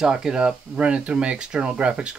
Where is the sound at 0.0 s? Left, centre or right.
Centre.